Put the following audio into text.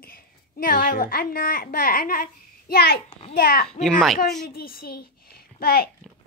No, sure? I'm not, but I'm not. Yeah, we're not You might. going to DC, but.